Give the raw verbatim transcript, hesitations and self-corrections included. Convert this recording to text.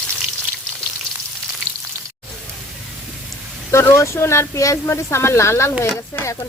তো রসুন আর পেঁয়াজ মরিচ আমার লাল লাল হয়ে গেছে। এখন।